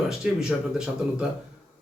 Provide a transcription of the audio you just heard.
আসছে, এ বিষয়ে আপনাদের সাবধানতা।